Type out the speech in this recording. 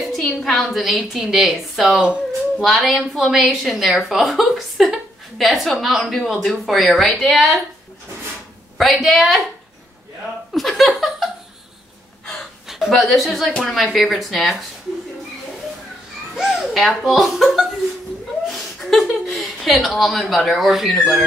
15 pounds in 18 days, so a lot of inflammation there, folks. That's what Mountain Dew will do for you, right, Dad? Right, Dad? Yep. But this is like one of my favorite snacks. Apple and almond butter or peanut butter.